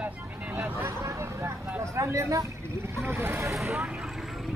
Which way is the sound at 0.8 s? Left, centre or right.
Right.